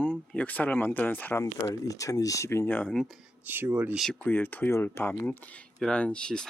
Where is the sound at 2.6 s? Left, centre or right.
Left.